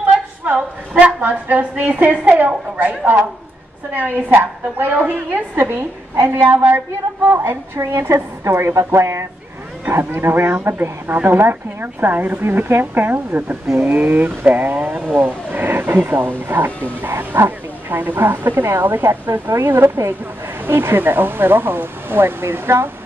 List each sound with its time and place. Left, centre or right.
0.9 s a woman's voice: right
9.9 s a woman's voice: right
19.5 s a woman's voice: right